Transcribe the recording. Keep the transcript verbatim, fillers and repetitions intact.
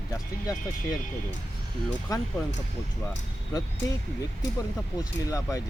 जास्तीत जास्त शेअर करून लोकांपर्यंत पोचवा. प्रत्येक व्यक्तीपर्यंत पोचलेला पाहिजे.